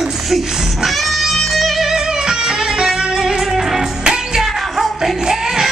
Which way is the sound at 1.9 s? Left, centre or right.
Centre.